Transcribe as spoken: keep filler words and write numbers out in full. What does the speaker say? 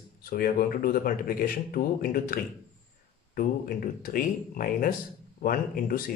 So we are going to do the multiplication two into three. two into three minus one into zero.